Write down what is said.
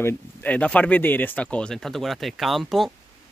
È da far vedere sta cosa. Intanto guardate il campo.